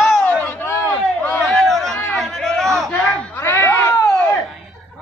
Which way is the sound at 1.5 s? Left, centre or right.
Centre.